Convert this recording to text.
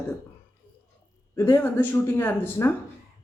இதே வந்து ஷூட்டிங்காக இருந்துச்சுன்னா.